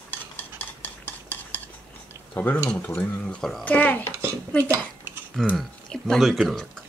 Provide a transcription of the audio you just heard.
食べるのもトレーニングだから。見て。うん。まだいける。